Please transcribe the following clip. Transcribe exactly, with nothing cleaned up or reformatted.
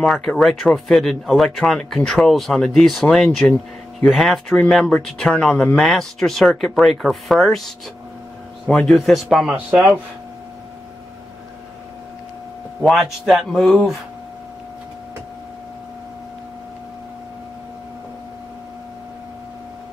Market retrofitted electronic controls on a diesel engine, you have to remember to turn on the master circuit breaker first. I want to do this by myself. Watch that move.